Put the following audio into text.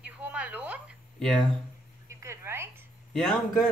You home alone? Yeah. You good, right? Yeah, I'm good.